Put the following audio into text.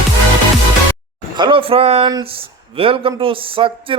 Hello friends, welcome to Sakthi.